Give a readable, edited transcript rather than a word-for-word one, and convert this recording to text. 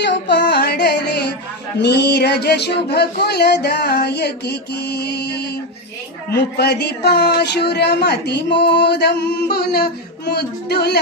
పాడరే నీరజ శుభ కులదాయకికి. ముపది పాశురమతి మోదంబున ముద్దుల.